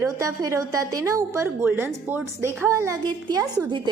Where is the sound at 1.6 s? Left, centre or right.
Right.